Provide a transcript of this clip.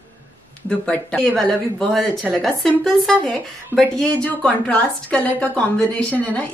दुपट्टा। ये वाला भी बहुत अच्छा लगा, सिंपल सा है बट ये जो कॉन्ट्रास्ट कलर का कॉम्बिनेशन है ना,